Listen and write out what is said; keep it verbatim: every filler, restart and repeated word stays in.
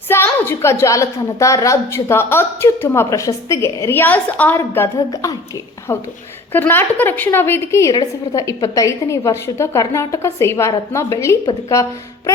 ಸಾಮಾಜಿಕ ಜಾಲತಾಣದ ರಾಜ್ಯದ ಅತ್ಯುತ್ತಮ ಪ್ರಶಸ್ತಿಗೆ ರಿಯಾಜ್ ಆರ್ ಗದಗ್ ಆಯ್ಕೆ. ಹೌದು, ಕರ್ನಾಟಕ ರಕ್ಷಣಾ ವೇದಿಕೆ ಎರಡು ಸಾವಿರದ ಇಪ್ಪತ್ತೈದನೇ ವರ್ಷದ ಕರ್ನಾಟಕ ಸೇವಾ ರತ್ನ ಬೆಳ್ಳಿ ಪದಕ.